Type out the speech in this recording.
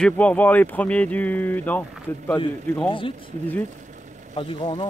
Je vais pouvoir voir les premiers du... Non, peut-être pas du grand. 18. Du 18. Ah, du grand, non.